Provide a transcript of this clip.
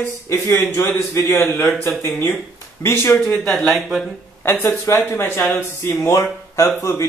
If you enjoyed this video and learned something new, be sure to hit that like button and subscribe to my channel to see more helpful videos.